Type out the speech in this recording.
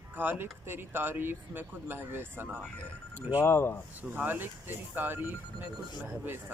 खालिक तेरी तारीफ़ में खुद महवे सना है। वाह वाह। खालिक तेरी तारीफ़ में खुद महवे।